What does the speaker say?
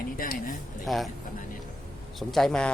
นี้ได้นะอะไรอย่างเงี้ยประมาณเนี้ยครับ สนใจมา